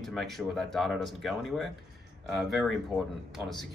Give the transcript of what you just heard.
To make sure that data doesn't go anywhere. Very important on a secure.